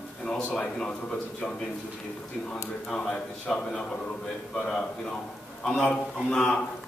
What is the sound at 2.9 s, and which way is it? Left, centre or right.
Speech, centre.